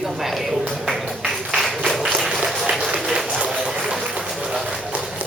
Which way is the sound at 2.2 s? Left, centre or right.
Centre.